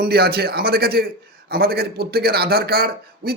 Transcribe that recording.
আছে। আমাদের কাছে প্রত্যেকের আধার কার্ড উইথ।